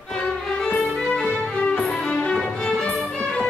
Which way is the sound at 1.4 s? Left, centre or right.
Centre.